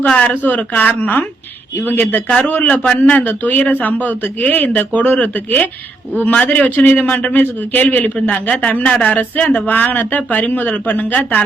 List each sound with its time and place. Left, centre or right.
0.2 s a man's voice: left